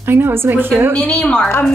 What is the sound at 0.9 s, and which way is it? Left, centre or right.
Speech, left.